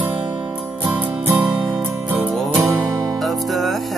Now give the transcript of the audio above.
The war of the